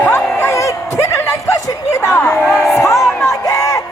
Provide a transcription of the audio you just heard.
광야에 길을 낼 것입니다. 사막에.